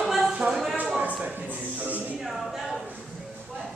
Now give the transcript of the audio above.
You know, that would be what?